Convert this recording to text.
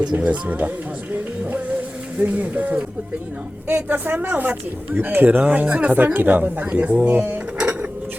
주문했습니다. 3万お待ち。 육회랑 타다끼랑 그리고.